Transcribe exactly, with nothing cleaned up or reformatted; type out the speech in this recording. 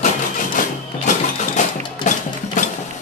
(no speech)